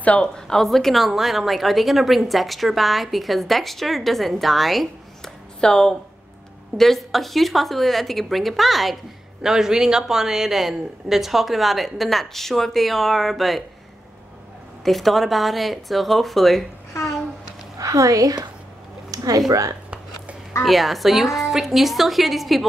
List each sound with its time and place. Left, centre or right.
0.2 s a woman's voice: centre
5.6 s speech: centre
6.8 s a woman's voice: centre
9.4 s a woman's voice: centre
14.9 s a woman's voice: centre
17.8 s a woman's voice: right
20.6 s a woman's voice: centre